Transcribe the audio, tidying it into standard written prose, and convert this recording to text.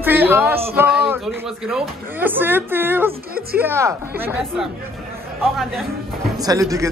Arschloch! Toni, was geht ab? Seppi, was geht hier? Mein Bester. Auch an der Zelle, Digga.